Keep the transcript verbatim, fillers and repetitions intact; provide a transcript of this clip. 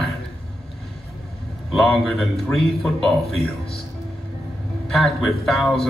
Longer than three football fields, packed with thousands.